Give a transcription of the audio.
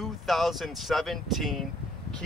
2017.